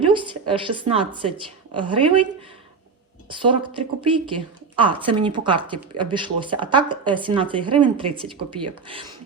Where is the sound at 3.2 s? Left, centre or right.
Centre.